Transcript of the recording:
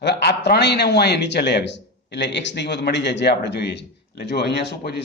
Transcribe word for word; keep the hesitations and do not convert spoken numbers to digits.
હવે આ ત્રણેયને હું અહીંયા નીચે લઈ આવીશ એટલે એક્સની કિંમત મળી જાય જે આપણે જોઈએ છે. એટલે જો અહીંયા શું પોઝિશન.